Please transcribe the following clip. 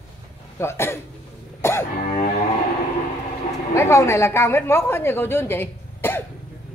Rồi. Mấy con này là cao 1,1 m hết nha cô chú anh chị.